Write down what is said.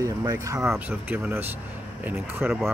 And Mike Hobbs have given us an incredible